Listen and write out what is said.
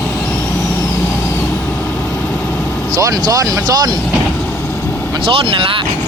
ซน ซน มันซน มันซนนั่นละ